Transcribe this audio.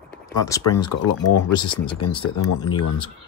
Like the spring's got a lot more resistance against it than what the new ones.